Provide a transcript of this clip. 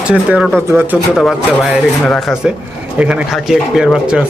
হচ্ছে 13টা বা 14টা বাচ্চা ভাইয়ের এখানে রাখা আছে। এখানে খাকি এক পেয়ার বাচ্চা।